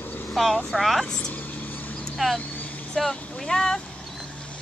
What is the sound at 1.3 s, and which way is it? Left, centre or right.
Vehicle, left.